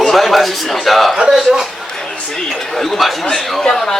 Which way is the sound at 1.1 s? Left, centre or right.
Right.